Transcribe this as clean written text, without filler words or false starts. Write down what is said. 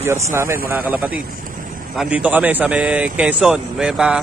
Warriors namin, mga kalapatids. Nandito kami sa may Quezon, Nueva.